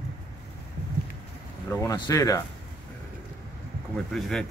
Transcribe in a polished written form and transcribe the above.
Allora, buonasera, come Presidente.